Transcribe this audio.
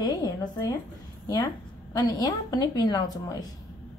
है। हेर्नुहोस् त यहाँ, यहाँ अनि यहाँ पनि पिन लाउँछु म।